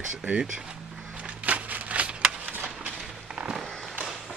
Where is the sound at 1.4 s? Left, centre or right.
Right.